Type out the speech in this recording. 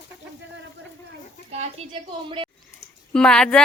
काकीचे कोंबडे. माझा.